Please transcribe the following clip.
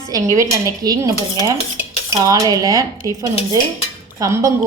எங்கள் வீட்டில் இன்றைக்கி இங்கே பாருங்கள், காலையில் டிஃபன் வந்து கம்பங்கூழ்.